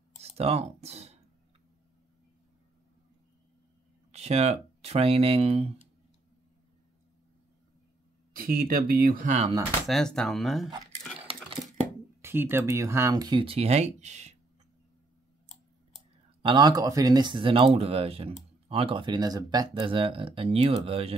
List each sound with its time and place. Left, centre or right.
0.2 s a sound: right
4.1 s speech: right
8.4 s speech: right
9.8 s speech: centre
12.2 s speech: centre; by 14.3 s right
15.4 s a sound: left
16.4 s speech: centre